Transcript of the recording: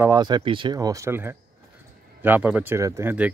आवास है, पीछे हॉस्टल है जहाँ पर बच्चे रहते हैं। देख।